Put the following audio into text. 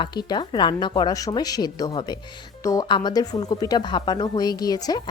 বাকিটা রান্না করার সময় সেদ্ধ হবে। তো আমাদের ফুলকপিটা ভাপানো হয়ে গিয়েছে।